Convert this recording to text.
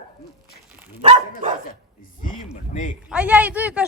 Ну, це називається зимник. А я йду і кажу.